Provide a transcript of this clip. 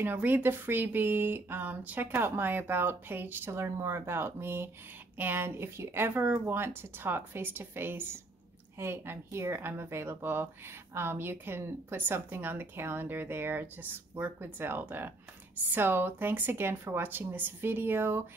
Read the freebie, check out my about page to learn more about me. And if you ever want to talk face to face, hey, I'm here, I'm available. You can put something on the calendar there, just work with Zeldah. So thanks again for watching this video.